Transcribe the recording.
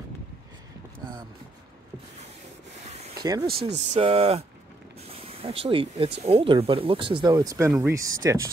Canvas is actually, it's older, but it looks as though it's been restitched.